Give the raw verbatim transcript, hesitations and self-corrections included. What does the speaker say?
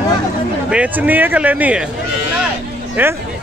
बेचनी है कि लेनी है? है?